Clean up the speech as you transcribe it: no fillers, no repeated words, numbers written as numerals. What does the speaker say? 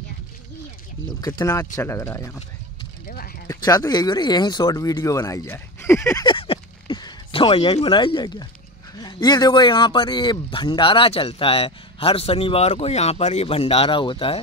कितना अच्छा लग रहा है यहाँ पे। इच्छा तो यही हो रही है यहीं शॉर्ट वीडियो बनाई जाए। तो यहीं बनाई जाए क्या? ये देखो यहाँ पर ये भंडारा चलता है, हर शनिवार को यहाँ पर ये भंडारा होता है।